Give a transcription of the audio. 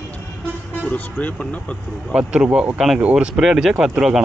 ஒரு ஸ்ப்ரே பண்ணால் 10 ரூபா. 10 ரூபா கணக்கு. ஒரு ஸ்ப்ரே அடித்தா 10 ரூபா கணக்கு.